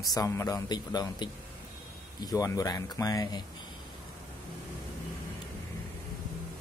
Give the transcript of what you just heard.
សំម្ដងតិចម្ដងតិចយ័ន្តបុរាណខ្មែរ។